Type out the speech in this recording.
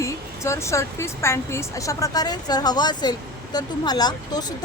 जर shirt piece, pant piece अशा प्रकारे जर हवं असेल तर तुम्हाला तो सुद्धा.